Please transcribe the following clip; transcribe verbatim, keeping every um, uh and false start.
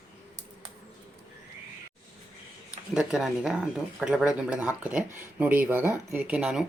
ಇದಕ್ಕೆ ನಾನೀಗ ಅದು ಕಡಲೆಬೇಳೆ ಉದ್ದಿನಬೇಳೆನ ಹಾಕಿದೆ ನೋಡಿ. ಇವಾಗ ಇದಕ್ಕೆ ನಾನು.